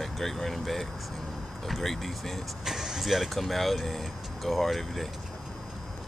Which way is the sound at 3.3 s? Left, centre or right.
Centre.